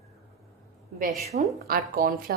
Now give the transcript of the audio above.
বেসন আর cornflour.